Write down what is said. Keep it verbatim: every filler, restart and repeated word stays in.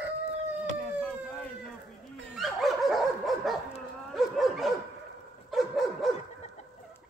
You got both eyes open, yeah. You still alive, buddy?